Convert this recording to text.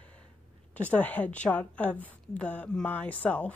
Just a headshot of the myself.